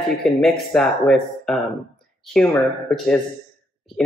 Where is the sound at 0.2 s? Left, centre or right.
Centre.